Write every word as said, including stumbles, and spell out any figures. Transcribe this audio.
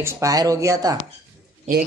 Expire हो गया था। एक।